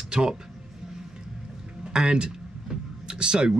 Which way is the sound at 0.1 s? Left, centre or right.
Centre.